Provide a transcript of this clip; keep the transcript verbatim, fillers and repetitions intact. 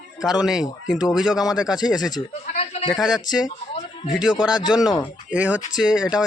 কারো নেই, কিন্তু অভিযোগ আমাদের কাছেই এসেছে। দেখা যাচ্ছে ভিডিও করার জন্য এই হচ্ছে এটা।